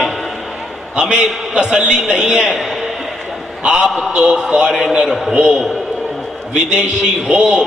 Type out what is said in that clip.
हमें तसल्ली नहीं है। आप तो फॉरेनर हो, विदेशी हो।